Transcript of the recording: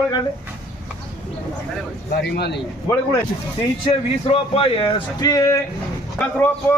काढले? 320 रुपये ST 50 रुपये.